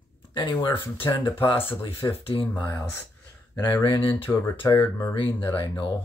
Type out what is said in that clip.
Anywhere from 10 to possibly 15 miles. And I ran into a retired Marine that I know.